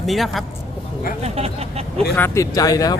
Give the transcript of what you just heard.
นี้นะครับ ลูกค้าติดใจนะครับ